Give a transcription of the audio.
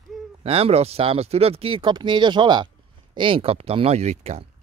Nem rossz szám, azt tudod, ki kap négyes alá? Én kaptam, nagy ritkán.